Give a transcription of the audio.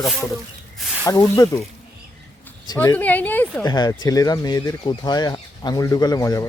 করো, আগে উঠবে তো। ছেলে তুমি এই নিয়ে এসো। হ্যাঁ, ছেলেরা মেয়েদের কোথায় আঙুল ঢুকালে মজা পায়?